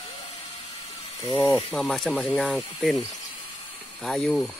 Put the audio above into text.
Tuh, mama saya masih ngangkutin kayu.